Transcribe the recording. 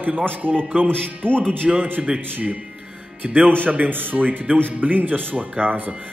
Que nós colocamos tudo diante de Ti. Que Deus te abençoe, que Deus blinde a sua casa.